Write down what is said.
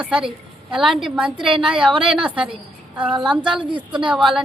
సరే, ఎలాంటి మంత్రి అయినా ఎవరైనా సరే లంచాలు తీసుకునే వాళ్ళని.